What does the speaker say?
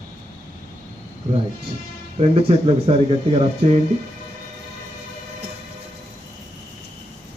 Right, రెండు చేతులు ఒకసారి గట్టిగా రబ్ చేయండి.